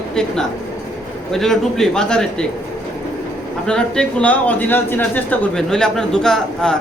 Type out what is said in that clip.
Take না, ওইটা হলো ডুবলি বাজারের টেক। আপনারা টেকগুলো অরিজিনাল চেনার চেষ্টা করবেন, নইলে আপনার ধোকা।